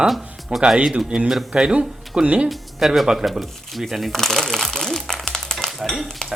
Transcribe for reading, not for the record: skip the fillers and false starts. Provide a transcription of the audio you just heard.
ఒక 5 ఎండుమిరపకాయలు, కొన్ని కరివేపాకు రెబ్బలు, వీటన్నింటిని కూడా వేసుకొని ఒకసారి.